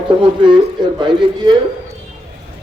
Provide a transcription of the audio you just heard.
অর্থমন্ত্রী এর বাইরে গিয়ে।